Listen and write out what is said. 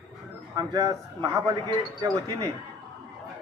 आमच्या महापालिकेच्या वतीने.